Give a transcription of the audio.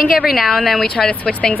Think every now and then we try to switch things